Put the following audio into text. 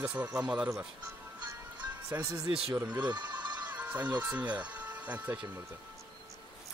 Sokaklanmaları var. Sensizliği içiyorum gülüm. Sen yoksun ya, ben tekim burada.